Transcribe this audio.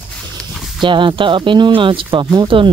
Chả tao ở bên nó chỉ bỏ mua tôi.